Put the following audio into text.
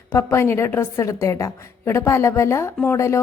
പപ്പാനിയുടെ dress എടുത്തേട്ടാ. ഇവിടെ പല പല മോഡലോ.